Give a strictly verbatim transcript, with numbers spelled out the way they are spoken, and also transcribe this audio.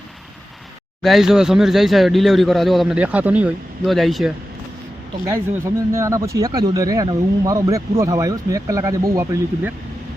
Guys, હવે સમીર જાય છે ડિલિવરી કરવા. જો તમને દેખાતો નહીં હોય, જો જાય છે. તો ગાઈઝ, હવે સમીરને આના પછી એક જ ઓર્ડર છે અને હવે હું મારો બ્રેક પૂરો થવા આવ્યો છે. મેં એક કલાક આજે બહુ વાપરી લીધી બ્રેક.